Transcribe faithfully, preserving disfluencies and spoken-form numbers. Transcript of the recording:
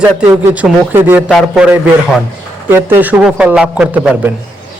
জাতীয় কিছু মুখে দিয়ে তারপরে বের হন, এতে শুভ ফল লাভ করতে পারবেন।